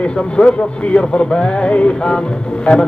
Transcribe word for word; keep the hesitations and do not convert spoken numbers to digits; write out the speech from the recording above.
Is een bus of vier voorbij gaan. Hebben.